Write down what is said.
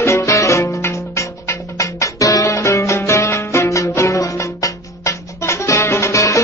(no speech)